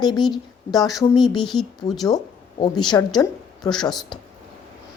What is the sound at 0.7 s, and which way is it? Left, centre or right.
Speech, centre.